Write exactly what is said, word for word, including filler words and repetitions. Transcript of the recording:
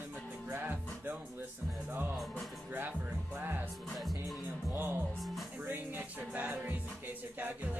At the graph and don't listen at all. But the grapher in class with titanium walls. Bring extra batteries in case your calculator.